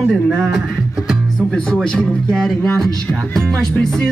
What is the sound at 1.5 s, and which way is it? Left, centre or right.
A man's voice, centre.